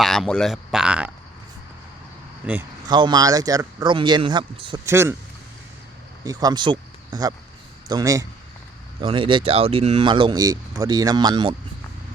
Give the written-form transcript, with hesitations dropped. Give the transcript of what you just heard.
ป่าหมดเลยครับป่า นี่เข้ามาแล้วจะร่มเย็นครับ สดชื่น มีความสุขนะครับ ตรงนี้เดี๋ยวจะเอาดินมาลงอีก พอดีน้ำมันหมด